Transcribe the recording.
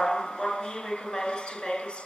What we recommend is to make a